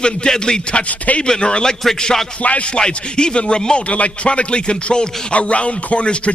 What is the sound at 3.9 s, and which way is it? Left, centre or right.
Speech, left.